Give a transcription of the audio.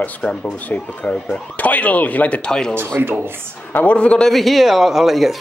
Scramble, Super Cobra. Title! You like the titles? Titles. And what have we got over here? I'll let you get